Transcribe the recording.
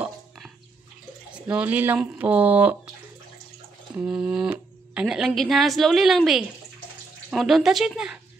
Slowly lang po. Anak lang gid ha. Slowly lang, be. Oh, don't touch it na.